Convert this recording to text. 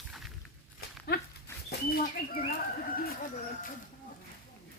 งัวก็กินแล้วที่ก็เดิน